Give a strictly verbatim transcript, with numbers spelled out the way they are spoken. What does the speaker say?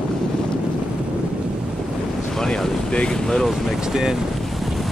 It's funny how there's big and littles mixed in.